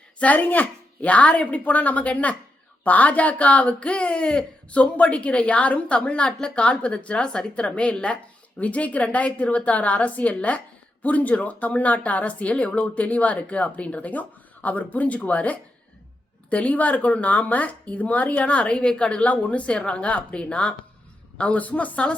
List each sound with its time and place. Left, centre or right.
0.2 s a woman's voice: left